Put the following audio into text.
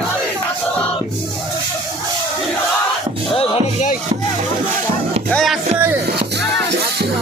এই আসছে।